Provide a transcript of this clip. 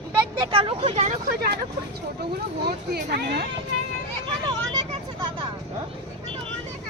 দেখ দেখ, আরো খোঁজ, আরো খোঁজ, আরো খোঁজ। ছোটগুলো ভর্তি এখানে। হ্যাঁ, এখানে অনেক আছে দাদা, এখানে অনেক।